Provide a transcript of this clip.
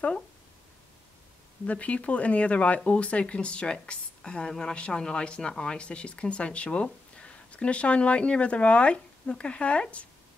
The pupil in the other eye also constricts when I shine a light in that eye, so she's consensual. I'm just going to shine a light in your other eye. Look ahead.